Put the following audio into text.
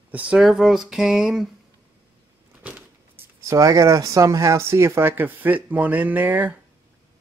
The servos came, so I gotta somehow see if I could fit one in there.